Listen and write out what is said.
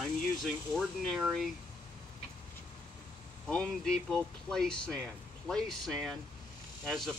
I'm using ordinary Home Depot play sand. Play sand as a